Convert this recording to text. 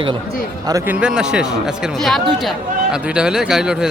গেল। আরো কিনবেন না শেষ আজকের মতো? আর দুইটা। আর দুইটা হলে গাড়ি লোড হয়ে।